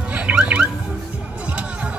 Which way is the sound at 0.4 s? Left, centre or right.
Right.